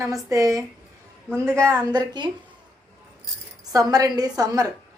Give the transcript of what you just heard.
నమస్తే. ముందుగా అందరికీ సమ్మర్ అండి, సమ్మర్.